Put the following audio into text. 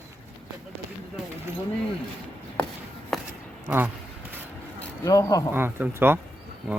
어, 야. 좀 줘.